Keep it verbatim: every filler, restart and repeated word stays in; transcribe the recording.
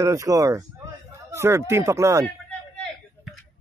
Score. Serve Team Paknaan.